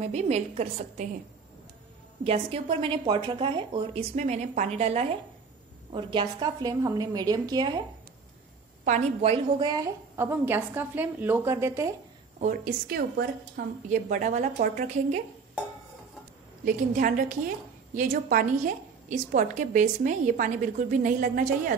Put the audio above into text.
में भी मेल्ट कर सकते हैं। गैस के ऊपर मैंने पॉट रखा है और इसमें मैंने पानी डाला है और गैस का फ्लेम हमने मीडियम किया है। पानी बॉईल हो गया है। अब हम गैस का फ्लेम लो कर देते हैं और इसके ऊपर हम ये बड़ा वाला पॉट रखेंगे। लेकिन ध्यान रखिए, ये जो पानी है इस पॉट के बेस में ये पानी बिल्कुल भी नहीं लगना चाहिए।